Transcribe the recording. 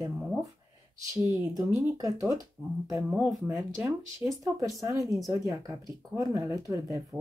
De mov și duminică tot pe mov mergem și este o persoană din zodia Capricorn alături de voi.